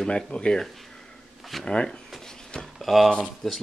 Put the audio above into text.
MacBook Air. All right. This